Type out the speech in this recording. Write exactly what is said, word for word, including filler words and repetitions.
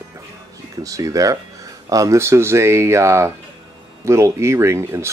You can see there. Um, this is a uh, little E-ring.